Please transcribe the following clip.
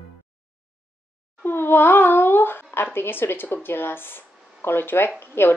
Wow, artinya sudah cukup jelas. Kalau cuek, ya.